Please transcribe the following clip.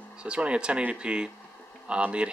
So it's running at 1080p. The